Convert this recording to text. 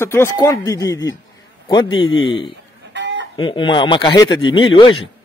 Você trouxe quanto de uma carreta de milho hoje?